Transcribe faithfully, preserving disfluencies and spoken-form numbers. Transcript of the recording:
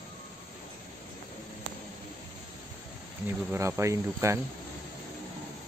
Ini beberapa indukan.